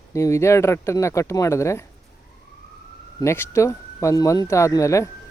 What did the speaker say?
ನೀವು ಇದೇ ರಟ್ಟನ್ನು ಕಟ್ ಮಾಡಿದ್ರೆ ನೆಕ್ಸ್ಟು ಒಂದು ಮಂತ್ ಆದಮೇಲೆ.